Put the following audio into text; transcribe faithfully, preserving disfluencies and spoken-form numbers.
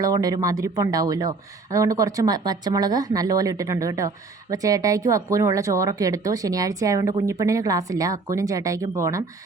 കൊണ്ട് ഒരു മധുരിപ്പുണ്ടാവുമല്ലോ, അതുകൊണ്ട് കുറച്ച് പച്ചമുളക് നല്ലപോലെ ഇട്ടിട്ടുണ്ട് കേട്ടോ. അപ്പോൾ ചേട്ടായിക്കും അക്കൂനും ഉള്ള ചോറൊക്കെ എടുത്തു. ശനിയാഴ്ച ആയതുകൊണ്ട് കുഞ്ഞിപ്പെണ്ണിന് ക്ലാസ്സില്ല, അക്കൂനും ചേട്ടായിക്കും പോകണം.